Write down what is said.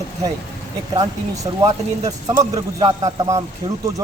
થઈ. એ ક્રાંતિની શરૂઆતની અંદર સમગ્ર ગુજરાતના તમામ ખેડૂતો.